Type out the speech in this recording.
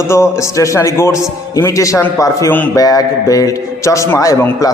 Stationery goods, imitation perfume, bag, belt, চশমা এবং।